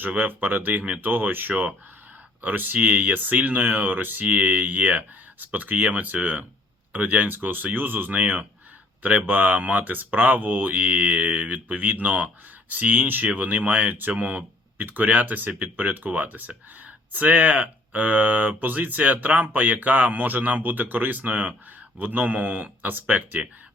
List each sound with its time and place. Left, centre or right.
0.0 s speech: right
14.8 s speech: right